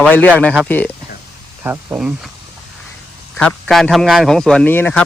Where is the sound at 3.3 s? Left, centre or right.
Centre.